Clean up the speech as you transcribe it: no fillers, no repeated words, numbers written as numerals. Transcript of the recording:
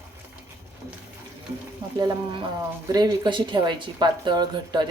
आपल्याला ग्रेव्ही कशी ठेवायची, पातळ घट्ट.